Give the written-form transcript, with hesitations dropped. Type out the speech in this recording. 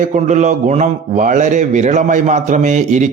കൊണ്ടുള്ള ഗുണം വളരെ വിരളമായി മാത്രമേ.